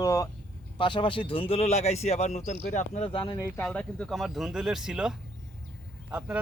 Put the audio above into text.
তো পাশাপাশি ধুন্দুলও লাগাইছি আবার নতুন করে। আপনারা জানেন এই টালটা কিন্তু আমার ধুন্দুলের ছিল। আপনারা।